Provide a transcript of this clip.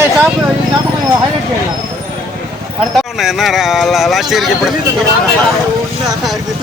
Shop highlight చేయాలి. ఉన్నాయన్న last ఇయర్కి ఇప్పుడు.